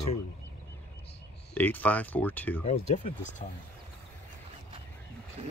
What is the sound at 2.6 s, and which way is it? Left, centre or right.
Speech, left.